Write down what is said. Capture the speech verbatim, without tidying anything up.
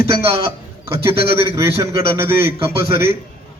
ఖచ్చితంగా ఖచ్చితంగా దీనికి రేషన్ కార్డ్ అనేది కంపల్సరీ.